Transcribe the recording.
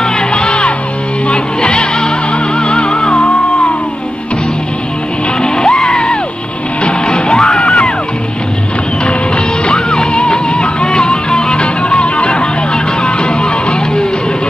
My life, myself.